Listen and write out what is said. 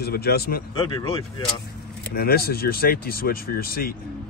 Of adjustment. That'd be really, yeah. And then this is your safety switch for your seat.